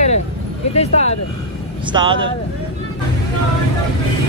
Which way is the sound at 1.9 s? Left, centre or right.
Centre.